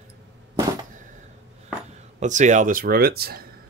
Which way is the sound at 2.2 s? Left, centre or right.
Right.